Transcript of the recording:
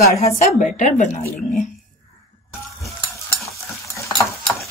गाढ़ा सा बैटर बना लेंगे।